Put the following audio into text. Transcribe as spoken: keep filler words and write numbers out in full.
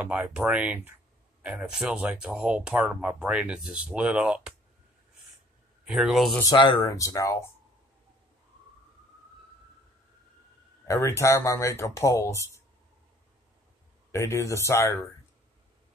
My brain, and it feels like the whole part of my brain is just lit up. Here goes the sirens now. Every time I make a post, they do the siren.